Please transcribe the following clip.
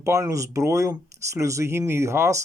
Пальну зброю, сльозогінний газ.